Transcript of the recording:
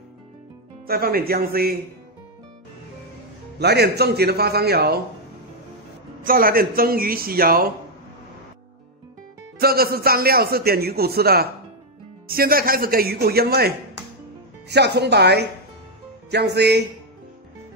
再放点姜丝，来点正经的花生油，再来点蒸鱼豉油。这个是蘸料，是点鱼骨吃的。现在开始给鱼骨腌味，下葱白、姜丝。